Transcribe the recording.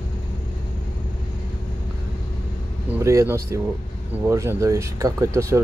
Vrijednosti vožnje da vidiš kako je to sve.